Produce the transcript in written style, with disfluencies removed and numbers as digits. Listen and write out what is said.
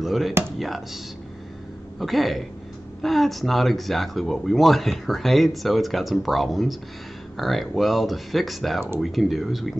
Reload it? Yes. Okay, that's not exactly what we wanted, right? So it's got some problems. All right, well, to fix that, what we can do is we can